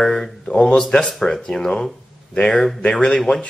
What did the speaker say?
Almost desperate, you know. They really want